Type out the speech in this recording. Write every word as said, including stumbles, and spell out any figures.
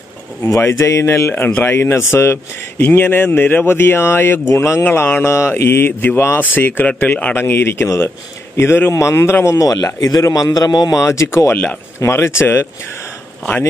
വൈജൈനൽ dryness, ഇങ്ങനെ നിരവധിയായ ഗുണങ്ങളാണ് ഈ ദിവാ സീക്രട്ടിൽ അടങ്ങിയിരിക്കുന്നത്. ഇതൊരു മന്ത്രമൊന്നുമല്ല, ഇതൊരു മന്ത്രമോ മാജിക്കോ അല്ല, മറിച്ച്.